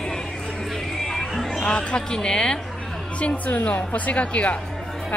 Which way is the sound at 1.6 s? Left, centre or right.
Centre.